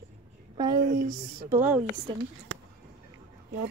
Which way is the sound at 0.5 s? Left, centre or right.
Centre.